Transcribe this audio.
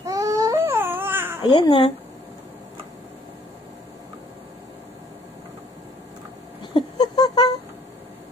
Ayan na.